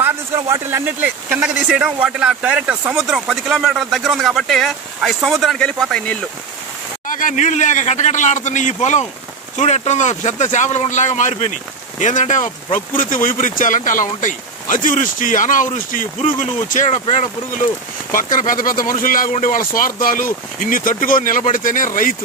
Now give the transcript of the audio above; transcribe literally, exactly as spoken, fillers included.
తీసుకుని వాటిని అన్నింటినీ కిందకి తీసేయడం, వాటిని డైరెక్ట్ సముద్రం పది కిలోమీటర్ల దగ్గర ఉంది కాబట్టి అవి సముద్రానికి వెళ్ళిపోతాయి నీళ్లు. నీళ్లు లేక కటకటలాడుతున్న ఈ పొలం చూడు ఎట్టుందో, పెద్ద చేపల గుంటలాగా మారిపోయినాయి. ఏంటంటే ప్రకృతి వైపరీత్యాలంటే అలా ఉంటాయి. అతివృష్టి, అనావృష్టి, పురుగులు, చీడ పేడ పురుగులు, పక్కన పెద్ద పెద్ద మనుషుల్లాగా ఉండి వాళ్ళ స్వార్థాలు ఇన్ని తట్టుకొని నిలబడితేనే రైతు.